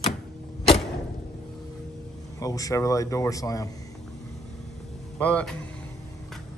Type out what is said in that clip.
Old Chevrolet door slam. But